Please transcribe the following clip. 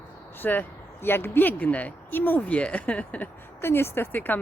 Że jak biegnę i mówię, to niestety